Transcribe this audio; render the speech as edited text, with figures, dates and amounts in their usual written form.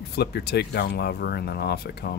Flip your takedown lever and then off it comes.